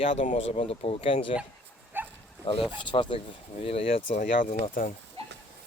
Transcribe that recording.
Jadą, może będą po weekendzie, ale w czwartek jadę na ten.